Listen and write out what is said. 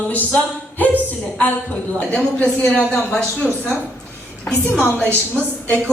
Hepsini el koydular. Demokrasi yerelden başlıyorsa bizim anlayışımız.